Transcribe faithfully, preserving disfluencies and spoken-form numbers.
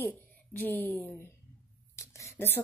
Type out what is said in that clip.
De da sua.